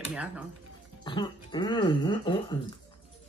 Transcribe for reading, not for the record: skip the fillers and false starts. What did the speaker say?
Yeah, I know.